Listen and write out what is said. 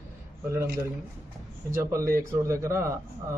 వెళ్ళడం జరిగింది. Mirzapalli X road దగ్గర.